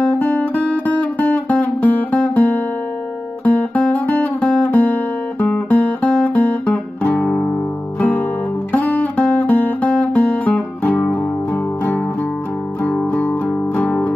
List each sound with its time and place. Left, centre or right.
0.1 s music: left
6.1 s guitar: centre
7.2 s guitar: centre
8.0 s guitar: centre
8.7 s music: centre
11.0 s music: centre
12.8 s music: centre